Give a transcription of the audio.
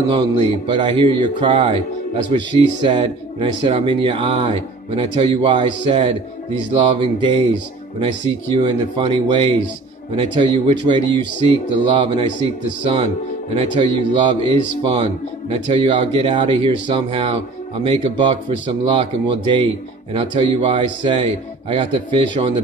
Lonely, but I hear your cry. That's what she said, and I said I'm in your eye. When I tell you why I said these loving days, when I seek you in the funny ways, when I tell you which way do you seek the love, and I seek the sun, and I tell you love is fun, and I tell you I'll get out of here somehow. I'll make a buck for some luck and we'll date, and I'll tell you why I say I got the fish on the